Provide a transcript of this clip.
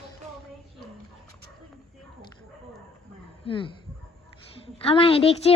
โกโก้ไม่ชิมเพิ่งซื้อผงโกโก้มา เอามาให้เด็กชิ